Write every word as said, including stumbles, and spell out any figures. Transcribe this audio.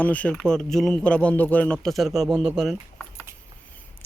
মানুষের পর জুলুম করা বন্ধ করেন, অত্যাচার করা বন্ধ করেন।